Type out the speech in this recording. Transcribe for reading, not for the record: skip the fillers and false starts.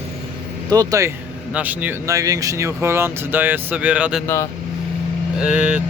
Tutaj nasz największy New Holland daje sobie radę na